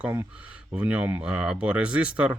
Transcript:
В ньому або резистор.